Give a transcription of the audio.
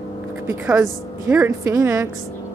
Because here in Phoenix,